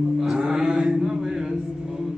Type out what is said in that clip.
Amen.